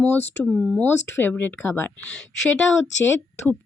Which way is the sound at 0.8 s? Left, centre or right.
Left.